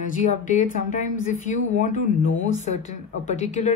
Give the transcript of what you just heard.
Energy update. Sometimes if you want to know a particular